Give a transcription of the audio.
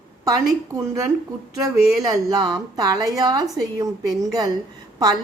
பனிக்குன்றன் குற்ற வேலெல்லாம் தலையால் செய்யும் பெண்கள்.